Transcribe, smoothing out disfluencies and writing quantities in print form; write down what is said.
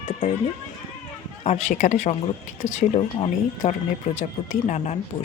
পারিনি। আর সেখানে সংরক্ষিত ছিল অনেক ধরনের প্রজাপতি, নানান।